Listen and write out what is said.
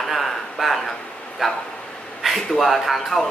หน้าบ้านครับ กับ ตัวทางเข้า